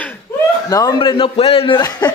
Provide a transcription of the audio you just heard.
No, hombre, no pueden, ¿verdad?